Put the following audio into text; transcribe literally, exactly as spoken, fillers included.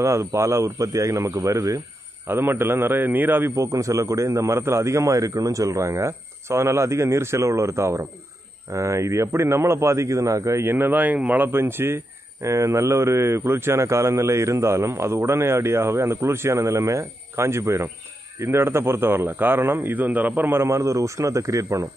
தான் அது பாலாக உற்பத்தியாகி நமக்கு வருது. அது மட்டும் இல்லை, நிறைய நீராவி போக்குன்னு சொல்லக்கூடிய இந்த மரத்தில் அதிகமாக இருக்குன்னு சொல்கிறாங்க. ஸோ அதனால் அதிக நீர் செலவுள்ள ஒரு தாவரம். இது எப்படி நம்மளை பாதிக்குதுனாக்கா, என்ன தான் மழை பெஞ்சு நல்ல ஒரு குளிர்ச்சியான காலநிலை இருந்தாலும் அது உடனடியாகவே அந்த குளிர்ச்சியான நிலைமை காஞ்சி போயிடும் இந்த இடத்த பொறுத்தவரையில். காரணம், இது இந்த ரப்பர் மரமானது ஒரு உஷ்ணத்தை கிரியேட் பண்ணும்.